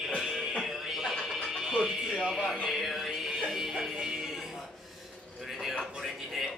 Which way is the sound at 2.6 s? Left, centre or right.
Centre.